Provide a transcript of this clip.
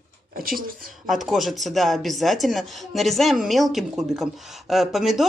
Очистить от кожицы, да, обязательно. Нарезаем мелким кубиком. Помидор.